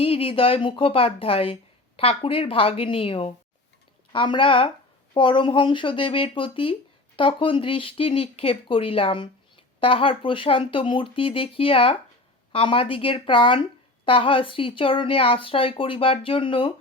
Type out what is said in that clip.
হৃদয় মুখোপাধ্যায়, ঠাকুরের ভাগ্নেয়। আমরা পরমহংসদেবের প্রতি তখন দৃষ্টি নিক্ষেপ করিলাম। তাহার প্রশান্ত মূর্তি দেখিয়া আমাদিগের প্রাণ তাহার শ্রীচরণে আশ্রয় করিবার জন্য।